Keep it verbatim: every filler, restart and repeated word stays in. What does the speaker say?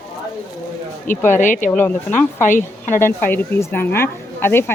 இப்போ ரேட் எவ்வளோ வந்திருக்குன்னா five hundred and five rupees தாங்க. அதே.